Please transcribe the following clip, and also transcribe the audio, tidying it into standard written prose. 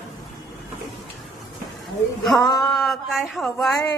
हा, काय हवाय.